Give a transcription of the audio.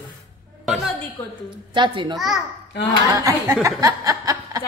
કોનો દીકો તું? ચાચીનો. હા, નહીં.